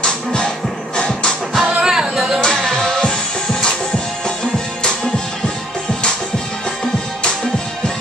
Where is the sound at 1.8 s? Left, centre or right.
Centre.